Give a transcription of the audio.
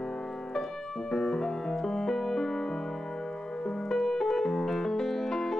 (no speech)